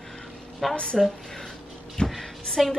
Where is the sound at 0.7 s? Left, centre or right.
Left.